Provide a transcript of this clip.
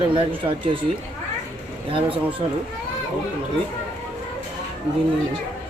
వినాయకుడు స్టార్ట్ చేసి 50 సంవత్సరాలు అవుతున్నది. దీన్ని.